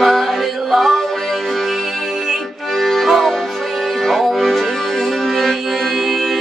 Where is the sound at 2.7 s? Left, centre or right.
Centre.